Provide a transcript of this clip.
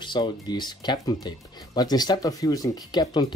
So this Kapton tape. But instead of using Kapton